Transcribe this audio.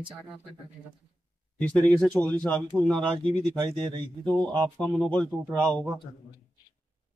बेचारा बना रहा था। जिस तरीके से चौधरी साहब की कुछ नाराजगी भी दिखाई दे रही थी, तो आपका मनोबल टूट रहा होगा।